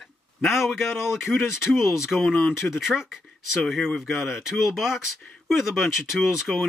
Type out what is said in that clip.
Now we got all of Cuda's tools going on to the truck. So here we've got a toolbox with a bunch of tools going.